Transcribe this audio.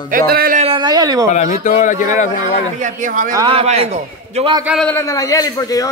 Esta es la de la Nayeli, vos. Para mí todas las hieleras son iguales. Ah, vaya. Yo voy a sacar lo de la Nayeli porque yo.